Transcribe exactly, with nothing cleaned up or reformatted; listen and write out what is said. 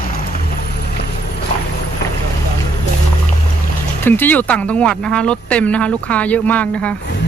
ถึงจะอยู่ต่างจังหวัดนะคะ รถเต็มนะคะ ลูกค้าเยอะมากนะคะ